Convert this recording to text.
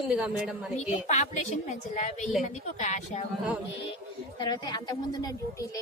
ఉందిగా మేడం మనకి. మీకు పాపులేషన్ పెంచాల, 1000 మందికి ఒక ఆశ, ఓకే. తర్వాత అంతకుముందు ఉన్న డ్యూటీలే.